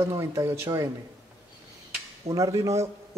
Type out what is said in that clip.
98N, un Arduino.